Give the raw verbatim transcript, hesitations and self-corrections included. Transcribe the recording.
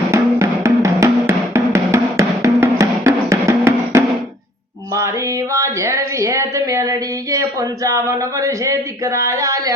મારી વાજણ વિહેત મેલડી જે પંચાવન વર્ષે દીકરા.